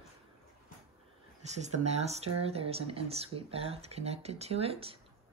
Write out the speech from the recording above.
This is the master. There's an en-suite bath connected to it.